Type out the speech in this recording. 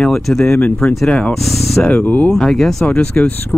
it to them and print it out. So I guess I'll just go screw